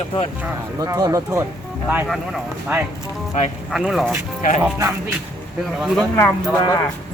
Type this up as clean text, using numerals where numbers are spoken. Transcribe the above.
โทษ ลดโทษลดโทษ ไป อันนู้นเหรอ ไป ไป อันนู้นเหรอ ใช่ ออกนำสิ กูต้องนำว่ะ